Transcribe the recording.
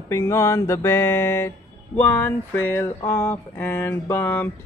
Jumping on the bed, one fell off and bumped.